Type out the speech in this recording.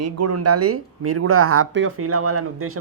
మీకు కూడా ఉండాలి, మీరు కూడా హ్యాపీగా ఫీల్ అవ్వాలనే ఉద్దేశం.